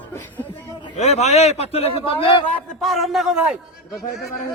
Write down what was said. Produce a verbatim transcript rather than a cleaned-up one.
এ ভাই, এই পাথর লেগেছেন তো আপনি? আপনি পার হন না গো ভাই।